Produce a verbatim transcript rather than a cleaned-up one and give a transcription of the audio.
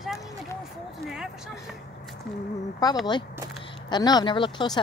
Does that mean the door folds in half or something? Mm, probably. I don't know. I've never looked close at